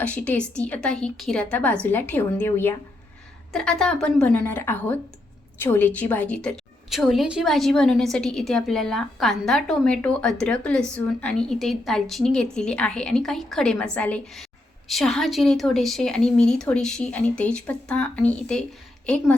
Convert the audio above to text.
अशी टेस्टी. आता ही खीर आता बाजूला ठेवून देऊया. तर आता आपण बनवणार आहोत छोलेची भाजी. तर छोलेची भाजी बनवण्यासाठी इथे आपल्याला कांदा, टोमॅटो, अद्रक, लसूण आणि इथे दालचिनी घेतलेली आहे आणि काही खडे मसाले, शहा जिरे थोडेसे आणि मिरी थोडीशी आणि तेजपत्ता आणि इथे एक.